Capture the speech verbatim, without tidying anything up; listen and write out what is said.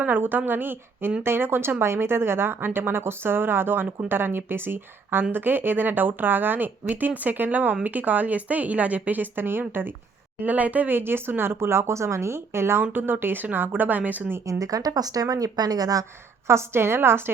అడుగుతాం కానీ ఎంతైనా కొంచెం భయం అవుతుంది కదా, అంటే మనకు వస్తుందో రాదో అనుకుంటారని చెప్పేసి. అందుకే ఏదైనా డౌట్ రాగానే విత్ ఇన్ సెకండ్లో మా మమ్మీకి కాల్ చేస్తే ఇలా చెప్పేసేస్తూనే ఉంటుంది. పిల్లలైతే వెయిట్ చేస్తున్నారు పులావ్ కోసం అని. ఎలా ఉంటుందో టేస్ట్ నాకు కూడా భయమేస్తుంది, ఎందుకంటే ఫస్ట్ టైం అని చెప్పాను కదా, ఫస్ట్ అయినా లాస్ట్.